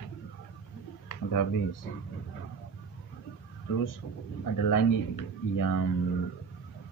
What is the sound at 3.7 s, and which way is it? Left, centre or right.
A man's voice, left.